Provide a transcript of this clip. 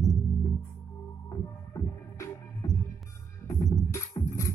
(no speech)